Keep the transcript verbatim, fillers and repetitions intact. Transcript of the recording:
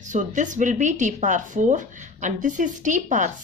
So this will be t power four and this is t power.